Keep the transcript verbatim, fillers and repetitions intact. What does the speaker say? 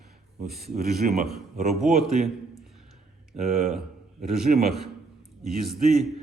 Ось в режимах роботи, е, режимах їзди.